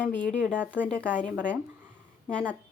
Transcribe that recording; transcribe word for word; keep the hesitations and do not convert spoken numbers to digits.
ഞാൻ വീഡിയോ ഇടാത്തതിന്റെ കാര്യം പറയാം. ഞാൻ.